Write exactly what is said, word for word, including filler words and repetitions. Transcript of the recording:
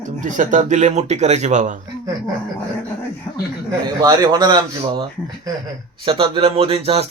तुमची शताब्दी लय मोठी करायची बाबा. वा- वाऱ्या करायच्या. नाही, वारी होणार आहे आमची बाबा. शताब्दीला मोदींच्या हस्ते.